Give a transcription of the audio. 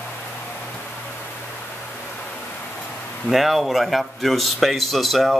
Now what I have to do is space this out.